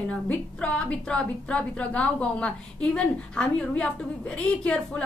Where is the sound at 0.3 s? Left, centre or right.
Centre.